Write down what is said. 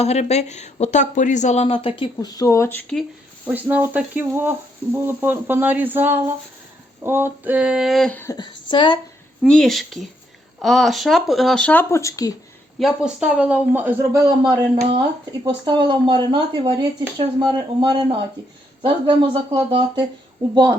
Гриби. Отак порізала на такі кусочки. Ось на отакі во було понарізала. От, це ніжки. А шапочки я поставила, зробила маринад і поставила в маринад і вариться ще в маринаді. Зараз будемо закладати у банку.